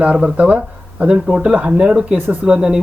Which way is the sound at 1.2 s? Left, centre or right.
Centre.